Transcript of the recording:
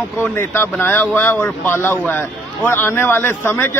को नेता बनाया हुआ है और पाला हुआ है। और आने वाले समय के